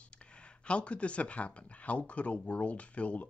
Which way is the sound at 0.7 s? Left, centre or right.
Left.